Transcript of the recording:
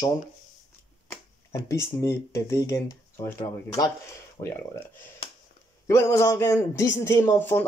Schon ein bisschen mehr bewegen, zum Beispiel habe ich gesagt. Und ja, Leute. Ich würde mal sagen, diesen Thema von